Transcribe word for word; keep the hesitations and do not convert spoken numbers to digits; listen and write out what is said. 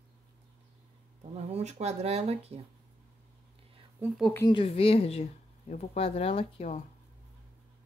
Então, nós vamos quadrar ela aqui, ó. Com um pouquinho de verde, eu vou quadrar ela aqui, ó.